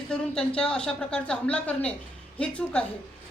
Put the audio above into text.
धरून त्यांच्या अशा प्रकारचा हमला करणे हे चूक आहे.